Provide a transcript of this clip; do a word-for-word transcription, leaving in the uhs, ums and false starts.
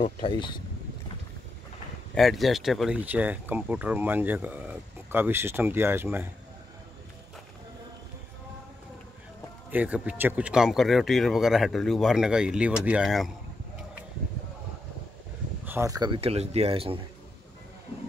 अट्ठाईस adjustable hitch है, computer मांझे का भी सिस्टम दिया है इसमें। एक पीछे कुछ काम कर रहे हो, टीर वगैरह हाइड्रोलिक उभारने का लीवर दिया है, हाथ का भी क्लच दिया है इसमें।